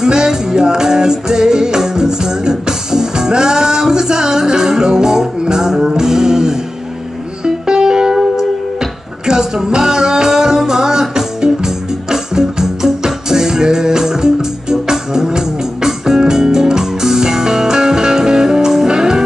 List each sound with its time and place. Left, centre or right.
0.0 s music: centre
9.2 s music: centre